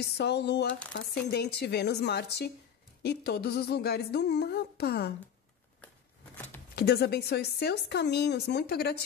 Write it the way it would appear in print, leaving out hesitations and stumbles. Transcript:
Sol, Lua, Ascendente, Vênus, Marte e todos os lugares do mapa. Que Deus abençoe os seus caminhos. Muita gratidão.